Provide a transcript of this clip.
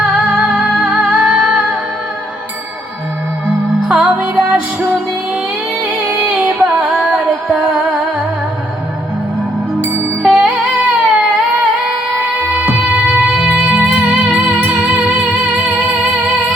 আমরা শুনি বার্তা। হে।